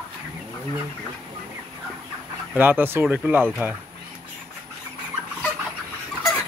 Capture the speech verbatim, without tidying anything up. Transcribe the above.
রাত আর সোড একটু লাল থাকে।